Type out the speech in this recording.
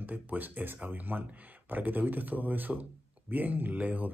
Pues es abismal. Para que te evites todo eso, bien lejos.